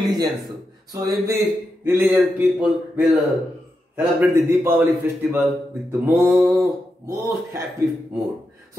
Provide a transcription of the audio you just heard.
Religions. So every religion people will celebrate the Deepavali festival with the most happy mood.